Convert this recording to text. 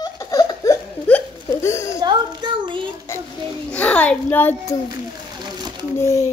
Don't delete the video. I'm not deleting.